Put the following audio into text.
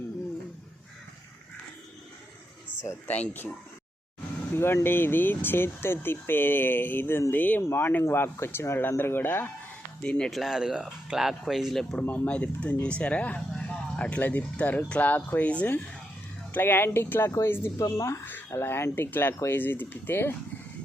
So thank you. ఇదిగోండి, ఇది చేత్తో తిప్పే ఇది ఉంది. మార్నింగ్ వాక్ వచ్చిన వాళ్ళందరూ కూడా దీన్ని ఎట్లా, అదిగో క్లాక్ వైజ్లో ఇప్పుడు మా అమ్మాయి తిప్పుతుంది చూసారా, అట్లా తిప్పుతారు క్లాక్ వైజ్. అట్లాగే anti clock wise తిప్పమ్మా. అలా anti clock wise తిప్పితే.